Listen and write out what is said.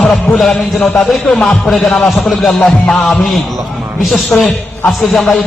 রব্বুল আলামিন যেন তাদেরকেও মাফ করে দেন। আমরা সকলে বলি আল্লাহুম্মা আমিন। বিশেষ করে আজকে যে আমরা